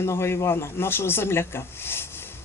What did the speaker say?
Івана, нашого земляка.